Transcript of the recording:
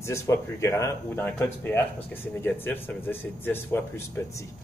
10 fois plus grand, ou dans le cas du pH, parce que c'est négatif, ça veut dire que c'est 10 fois plus petit.